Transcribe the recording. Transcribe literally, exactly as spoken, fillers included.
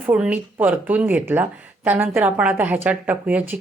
फोडणीत परतून घेतला. त्यानंतर आपण आता ह्याच्यात टाकूया जी.